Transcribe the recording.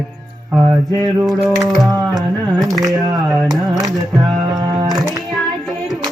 આજે રૂડો આનંદ આનંદ થાય. આજે.